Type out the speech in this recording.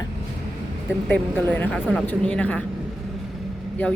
เต็มๆกันเลยนะคะสำหรับชุดนี้นะคะ